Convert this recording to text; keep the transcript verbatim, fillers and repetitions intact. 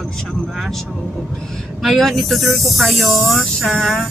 Pagsamba. So, ngayon, itutour ko kayo sa